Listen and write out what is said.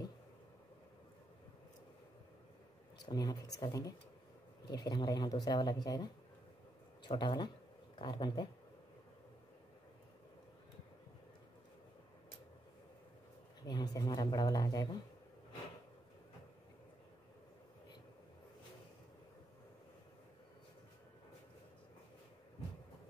इसको हम यहाँ फिक्स कर देंगे। ये फिर हमारा यहाँ दूसरा वाला भी जाएगा, छोटा वाला कार्बन पे। अब यहाँ से हमारा बड़ा वाला आ जाएगा।